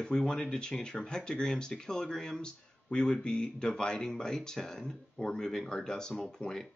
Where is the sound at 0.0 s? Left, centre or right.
Centre.